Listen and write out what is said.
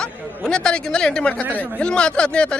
1ನೇ ತಾರೀಕಿಂದಲೇ entry ಮಾಡ್ಕೊತಾರೆ. ಇಲ್ಲಿ ಮಾತ್ರ 15 ತಾರೀಕು.